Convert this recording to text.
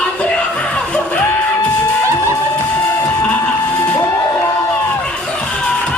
Андрюха!